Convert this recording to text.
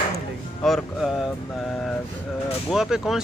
और गोवा पे कौन?